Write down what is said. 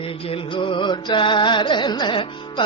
ஊற்றாரென.